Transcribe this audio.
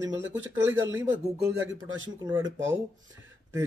نہیں ملدا، کوئی چکر والی گل نہیں، بس گوگل جا کے پوٹاشیم کلورائیڈ پاؤ۔ تے۔